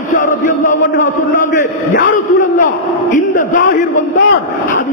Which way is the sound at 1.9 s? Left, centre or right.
Left.